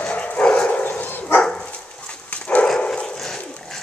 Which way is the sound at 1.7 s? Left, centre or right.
Left.